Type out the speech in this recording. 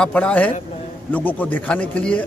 पड़ा है लोगों को दिखाने के लिए।